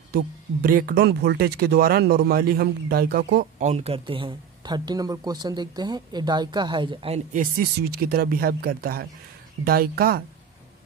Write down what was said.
तो breakdown voltage के द्वारा नॉर्मली हम डाइका को ऑन करते हैं। 30 नंबर क्वेश्चन देखते हैं। A diaca has an AC switch की तरह बिहेव करता है। डाइका।